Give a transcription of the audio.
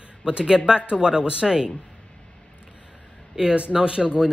But to get back to what I was saying, is now she'll go in.